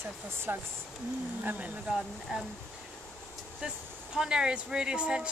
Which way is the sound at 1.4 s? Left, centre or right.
Right.